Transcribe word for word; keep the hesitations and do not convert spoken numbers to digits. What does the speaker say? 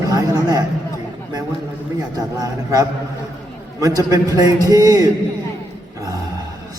ท้ายกันแล้วแหละถึงแม้ว่าเราจะไม่อยากจากลานะครับ มันจะเป็นเพลงที่ อ่า